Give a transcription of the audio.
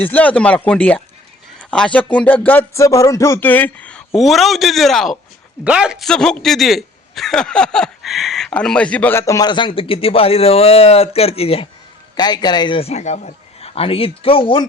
दिसलं तुम्हाला कोंडिया? अशा कोंड्या गच्च भरून ठेवतोय, उरवते ती राव, गच्च फुगते ती. आणि म्हशी बघा, तुम्हाला सांगतो किती भारी रवत करते त्या. काय करायचं सांगा बरं. आणि इतकं ऊन.